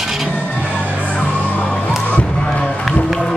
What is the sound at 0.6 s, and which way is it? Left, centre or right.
Music, right.